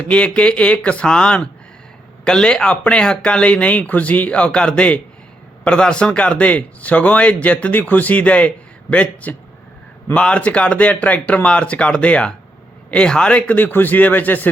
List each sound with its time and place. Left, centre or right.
0.0 s a man's voice: centre